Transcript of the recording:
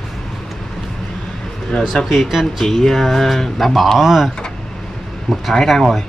Rồi sau khi các anh chị đã bỏ mực thải ra rồi.